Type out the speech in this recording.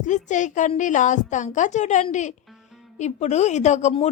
చేయకండి, లాస్ట్ దాకా చూడండి. ఇప్పుడు ఇదొక 3.